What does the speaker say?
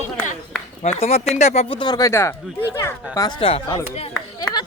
মানে তোমার তিনটা, পাপ্পু তোমার কয়টা? পাঁচটা। ভালো। এবার।